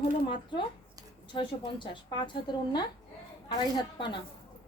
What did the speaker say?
হলো মাত্র 650, 5 হাতের ওড়না, 2.5 হাত পানা।